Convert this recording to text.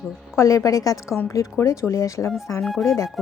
কলের পাড়ে কাজ কমপ্লিট করে চলে আসলাম স্নান করে। দেখো।